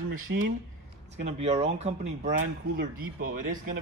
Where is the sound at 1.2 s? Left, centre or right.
Centre.